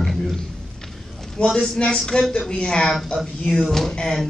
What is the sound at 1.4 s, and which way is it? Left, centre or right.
A man's voice, left.